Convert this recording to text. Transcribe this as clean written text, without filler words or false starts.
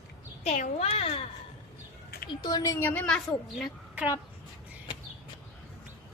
แต่ว่า อีกตัวหนึ่งยังไม่มาส่งนะครับ